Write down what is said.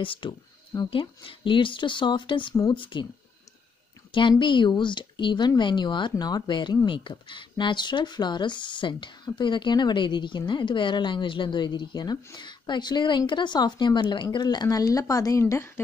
Too. Okay, leads to soft and smooth skin. Can be used even when you are not wearing makeup. Natural fluorescent. അപ്പോൾ ഇതൊക്കെയാണ് ഇവിടെ എഴുതിയിരിക്കുന്നത്. ഇത് വേറെ ലാംഗ്വേജിൽ എന്തോ എഴുതിയിരിക്കുകയാണ്. അപ്പോൾ ആക്ച്വലി ഇത് ഭയങ്കര സോഫ്റ്റ്, ഞാൻ പറഞ്ഞില്ല, ഭയങ്കര നല്ല പതയുണ്ട്.